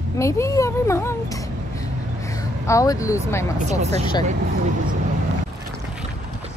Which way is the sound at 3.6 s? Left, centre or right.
Right.